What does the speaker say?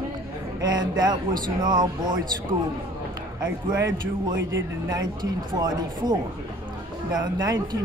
And that was an all-boys school. I graduated in 1944. Now,